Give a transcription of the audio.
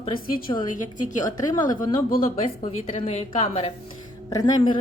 Просвічували, як тільки отримали, воно було без повітряної камери. Принаймні.